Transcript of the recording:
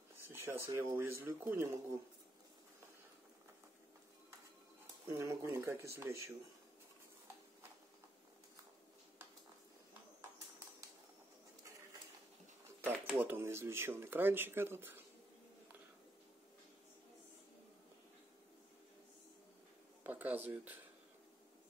Сейчас я его извлеку, не могу никак извлечь его. Так, вот он, извлечен экранчик этот. Показывает.